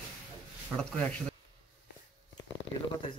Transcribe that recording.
হঠাৎ করে একসাথে। এলো।